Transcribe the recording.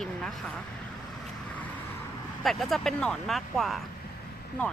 นนะคะ แต่ก็จะเป็นหนอนมากกว่า